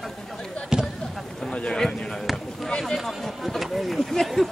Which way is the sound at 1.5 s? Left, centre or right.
Left.